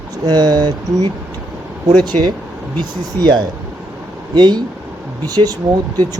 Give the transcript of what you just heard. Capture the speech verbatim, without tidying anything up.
Tweet করেছে BCCI. এই বিশেষ মুহূর্তে।